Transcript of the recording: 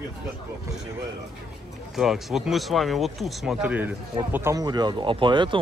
Так, вот мы с вами вот тут смотрели, вот по тому ряду, а по этому.